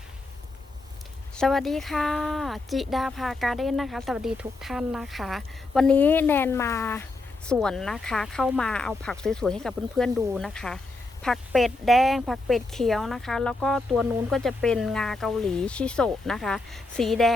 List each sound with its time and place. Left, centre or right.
1.4 s speech: centre